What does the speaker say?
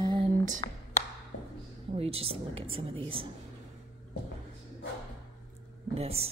And we just look at some of these. This.